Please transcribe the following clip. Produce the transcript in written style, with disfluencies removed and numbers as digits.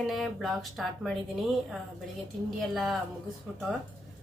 Blog start ಮಾಡಿದ್ದೀನಿ. ಬೆಳಿಗ್ಗೆ ತಿಂಡಿ ಎಲ್ಲ ಮುಗಿಸ್ಬಿಟ್ಟು.